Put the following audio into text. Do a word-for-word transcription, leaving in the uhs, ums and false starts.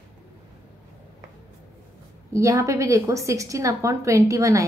यहाँ पे भी देखो sixteen upon twenty one आया।